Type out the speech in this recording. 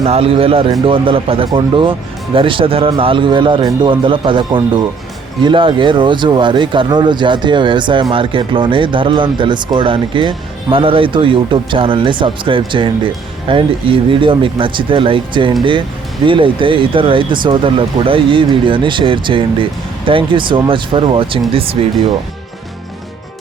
4211, గరిష్ట ధర 4211. ఇలాగే రోజువారీ కర్నూలు జాతీయ వ్యవసాయ మార్కెట్లోని ధరలను తెలుసుకోవడానికి మన రైతు యూట్యూబ్ ఛానల్ని సబ్స్క్రైబ్ చేయండి. అండ్ ఈ వీడియో మీకు నచ్చితే లైక్ చేయండి. వీలైతే ఇతర రైతు సోదరులకు కూడా ఈ వీడియోని షేర్ చేయండి. Thank you so much for watching this video.